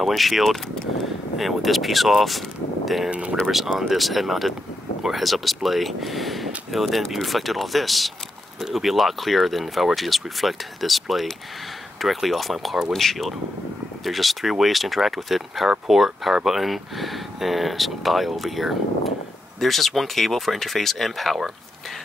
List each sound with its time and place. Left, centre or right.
0.0 s speech: centre
3.1 s speech: right
3.4 s speech: centre